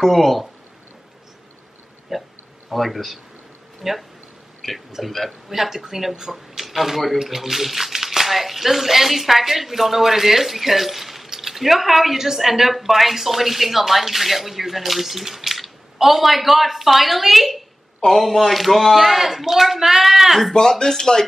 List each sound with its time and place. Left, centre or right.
0.0 s speech: centre
2.1 s a sound: centre
2.7 s speech: centre
3.8 s speech: centre
4.6 s speech: centre
5.5 s speech: centre
18.0 s speech: centre
20.8 s speech: centre